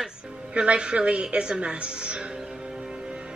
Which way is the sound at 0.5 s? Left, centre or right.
Right.